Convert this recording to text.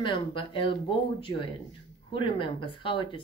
Remember elbow joint? Who remembers how it is?